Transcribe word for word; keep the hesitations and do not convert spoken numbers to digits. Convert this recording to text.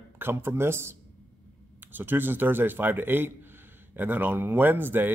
Come from this. So Tuesdays and Thursdays, five to eight. And then on Wednesday,